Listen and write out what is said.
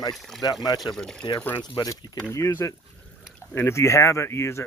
Makes that much of a difference, but if you can use it, and if you have it, use it.